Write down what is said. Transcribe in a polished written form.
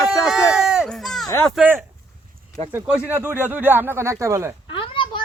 আস্তে আস্তে, এই আস্তে। দেখছেন, কইছি না দুইটা দুইটা, আপনার কোন একটা বলে। আমরা।